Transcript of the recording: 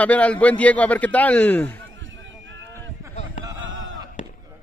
A ver al buen Diego, a ver qué tal.